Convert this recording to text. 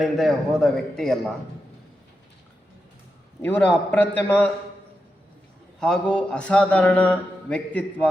ಹಿಂದೆ ಹೋದ ವ್ಯಕ್ತಿಯಲ್ಲ. ಇವರ ಅಪ್ರತಿಮ ಹಾಗೂ ಅಸಾಧಾರಣ ವ್ಯಕ್ತಿತ್ವ.